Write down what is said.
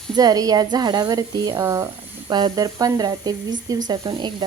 जर या झाडावरती दर 15 ते 20 दिवसातून एकदा.